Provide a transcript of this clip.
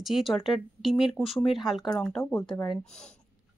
যে জলটা ডিমের কুসুমের হালকা রঙটাও বলতে পারেন।